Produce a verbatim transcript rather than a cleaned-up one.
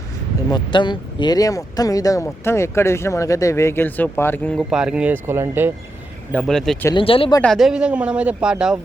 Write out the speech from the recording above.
మొత్తం ఏరియా మొత్తం ఈ విధంగా మొత్తం ఎక్కడ చూసినా మనకైతే vehicles parking parking చేసుకోవాలంటే డబ్బులు అయితే చెల్లించాలి. బట్ అదే విధంగా మనమైతే పా.